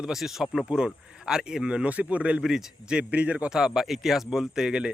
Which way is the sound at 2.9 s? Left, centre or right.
Right.